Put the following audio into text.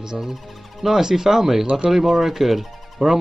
Nice, he found me, like only Mario could. Where are